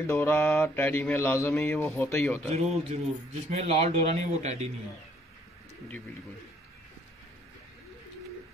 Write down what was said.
डोरा टैडी में लाजमी है, वो होता ही होता है। जरूर जरूर, जिसमें लाल डोरा नहीं वो टैडी नहीं है। जी बिल्कुल।